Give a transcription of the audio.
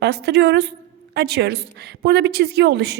Bastırıyoruz, açıyoruz. Burada bir çizgi oluşuyor.